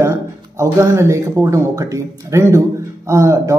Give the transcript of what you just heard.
అవగాహన లేకపోవడం ఒకటి. రెండు,